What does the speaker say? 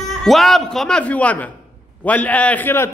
وأبقى، ما في وما. والآخرة.